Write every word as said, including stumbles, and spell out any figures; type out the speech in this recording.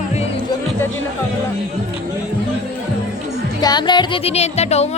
ನಿಜವಾಗ್ಲೂ ಊಟ ತಿನ್ನಕ್ಕಾಗಲ್ಲ. ಕ್ಯಾಮ್ರಾ ಹಿಡ್ದಿದ್ದೀನಿ ಅಂತ ಡೌ.